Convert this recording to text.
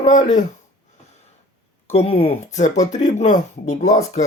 Каналі. Кому це потрібно, будь ласка.